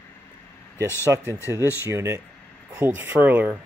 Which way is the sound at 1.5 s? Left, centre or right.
Right.